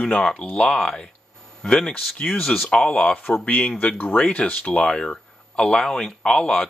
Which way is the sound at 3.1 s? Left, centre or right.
Left.